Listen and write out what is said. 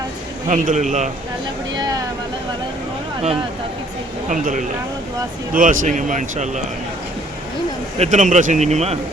அல்ஹம்துலில்லாஹ். நல்லபடியாக வளரணும், அல்லாஹ் தௌஃபீக் செய்யணும். அல்ஹம்துலில்லாஹ். நாங்களும் துவா செய்வோம். துவா செய்யுங்கம்மா இன்ஷா அல்லாஹ். எத்தனை முறை செஞ்சீங்கம்மா?